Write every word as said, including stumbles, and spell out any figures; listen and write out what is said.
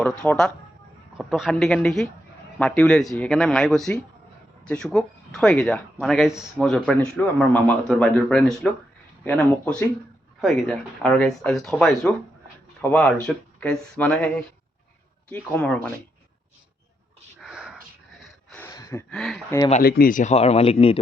ঘৰত থওঁতাক ঘৰটো খান্দি খান্দি সি মাটি উলিয়াই দিছে। সেইকাৰণে মায়ে কৈছে যে চুকুক থৈ যা। মানে গাইজ, মই য'ৰ পৰাই নিছিলোঁ, আমাৰ মামাহঁতৰ বাইদেউৰ পৰাই নিছিলোঁ, সেইকাৰণে মোক কৈছে থৈ যা। আৰু গাইজ, আজি থবা আহিছোঁ। থবা অহাৰ পিছত গাইজ, মানে কি ক'ম আৰু, মানে এই মালিক নিছে, খোৱাৰ মালিক নি এইটো।